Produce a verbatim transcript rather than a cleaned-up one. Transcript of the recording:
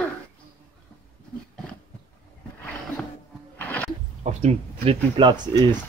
Auf dem dritten Platz ist.